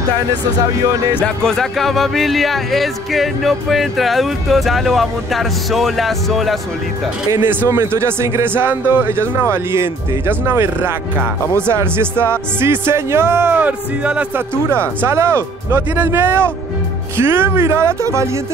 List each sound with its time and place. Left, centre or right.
1.2 s speech: centre
7.4 s speech: right
14.7 s speech: right